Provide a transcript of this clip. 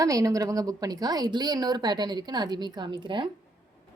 வேணுங்கிறவங்க புக் பண்ணிக்கலாம். இதுலேயே இன்னொரு பேட்டர்ன் இருக்குது, நான் அதையுமே காமிக்கிறேன்.